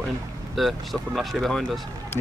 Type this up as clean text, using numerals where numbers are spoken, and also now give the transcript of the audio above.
Putting the stuff from last year behind us.